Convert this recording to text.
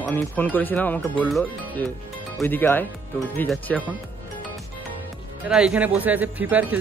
আমি ফোন করেছিলাম, আমাকে বললো যে ওইদিকে আয়, তো ওইদিকেই যাচ্ছি এখন। এরা এখানে বসে আছে, ফ্রি ফায়ার।